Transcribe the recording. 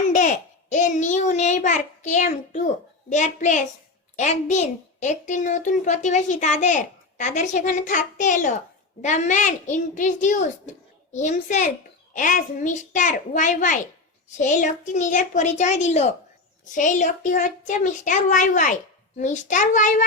Day a new neighbour came to their place. একদিন একটি নতুন প্রতিবেশী তাদের সেখানে থাকতে এলো। The man introduced himself as Mister Y Y. সেই লোকটি নিজের পরিচয় দিল। সেই লোকটি হচ্ছে mister Y Y. Mister Y.